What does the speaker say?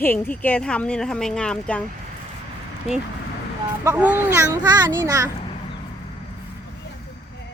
ข่งที่แกทำนี่นะทำไมงามจัง นี่ บักฮุ่งยังค่ะนี่นะ